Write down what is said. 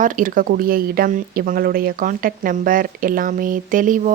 இருக்கக்கூடிய இடம், இவங்களுடைய கான்டாக்ட் நம்பர் எல்லாமே தெளிவாக.